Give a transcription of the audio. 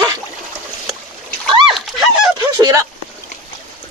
啊，还喷水了。